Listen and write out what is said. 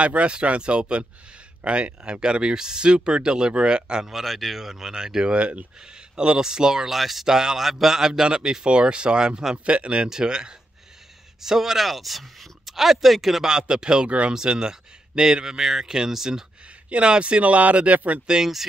Restaurants open, right? I've got to be super deliberate on what I do and when I do it, and a little slower lifestyle. I've done it before, so I'm fitting into it. So what else? I'm thinking about the Pilgrims and the Native Americans, and I've seen a lot of different things.